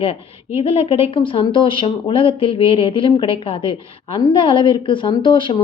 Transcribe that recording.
இதில் கிடைக்கும் சந்தோஷம் உலகத்தில் வேறு எதிலும் கிடைக்காது. அந்த அளவிற்கு சந்தோஷமும்.